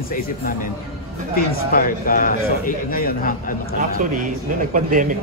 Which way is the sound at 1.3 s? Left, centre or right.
Left.